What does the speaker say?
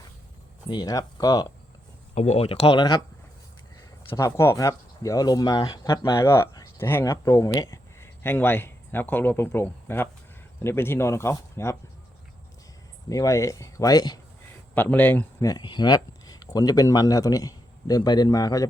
นี่นะครับก็ เอาวัวออกจากคอกแล้วนะครับ สภาพคอกนะครับ เดี๋ยวลมมาพัดมาก็จะแห้งนะครับโปร่งอย่างนี้ แห้งไวนะครับคอกวัวโปร่งๆนะครับอันนี้เป็นที่นอนของเขานะครับ นี่ไว้ ปัดแมลงเนี่ยเห็นไหมครับขนจะเป็นมันนะครับตรงนี้เดินไปเดินมาเขาจะ